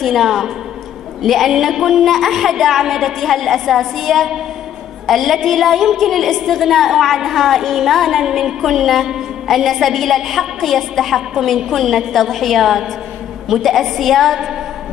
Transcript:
لأنكن أحد أعمدتها الأساسية التي لا يمكن الاستغناء عنها، إيمانا منكن أن سبيل الحق يستحق منكن التضحيات، متأسيات.